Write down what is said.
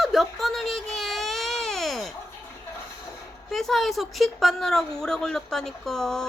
몇 번을 얘기해. 회사에서 퀵 받느라고 오래 걸렸다니까.